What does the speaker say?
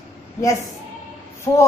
Yes, 4.